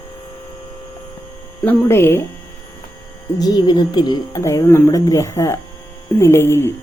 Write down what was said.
നമ്മുടെ ജീവിതത്തിൽ, അതായത് നമ്മുടെ ഗ്രഹ നിലയിൽ